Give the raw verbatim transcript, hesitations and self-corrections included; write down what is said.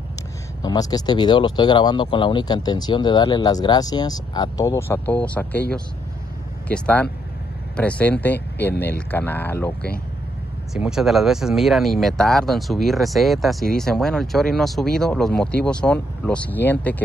Nomás que este video lo estoy grabando con la única intención de darle las gracias a todos, a todos aquellos que están presentes en el canal, ¿ok? Si muchas de las veces miran y me tardo en subir recetas y dicen, bueno, el Chori no ha subido, los motivos son lo siguiente, que